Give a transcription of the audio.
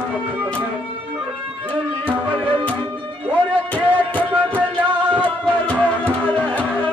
बखत में मिली परेली और खेत में मिला परोला रे।